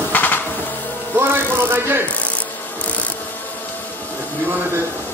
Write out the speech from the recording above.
Τώρα οι κολοταγιές. Εκπληρώνεται.